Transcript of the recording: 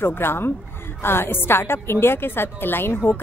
Programme startup India के साथ align होकर।